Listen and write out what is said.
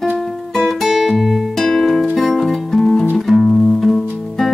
(no speech)